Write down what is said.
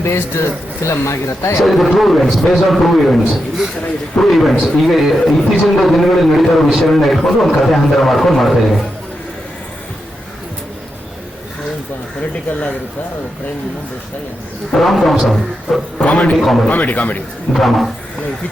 Based film ಆಗಿರುತ್ತಾ? Sir, ಇದು true events, based on true events. True events. ಈಗ ಇತ್ತೀಚಿನ ದಿನಗಳಲ್ಲಿ ನಡೀತಾ ಇರೋ ವಿಷಯಗಳನ್ನ ಇಟ್ಕೊಂಡು ಒಂದು ಕಥೆ ಹಂದರ ಮಾಡ್ಕೊಂಡು ಮಾಡ್ತಾ ಇದೀನಿ. Political ಆಗಿರುತ್ತಾ, crime based? Rom com sir, romantic comedy. Comedy, comedy. Drama.